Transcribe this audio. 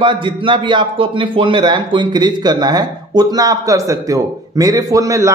बाद जितना भी आपको अपने फोन में रैम को इंक्रीज करना है उतना आप कर सकते हो। मेरे फोन में।